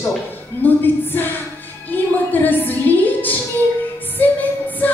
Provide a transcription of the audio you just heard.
Но деца имат различни семенца.